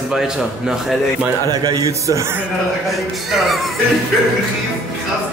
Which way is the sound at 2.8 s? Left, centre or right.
Centre.